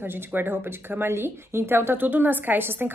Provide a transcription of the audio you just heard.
Então a gente guarda roupa de cama ali. Então tá tudo nas caixas, tem